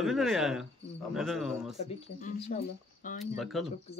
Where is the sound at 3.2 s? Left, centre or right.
Centre.